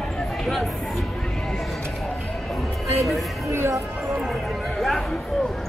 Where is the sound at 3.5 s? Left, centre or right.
Right.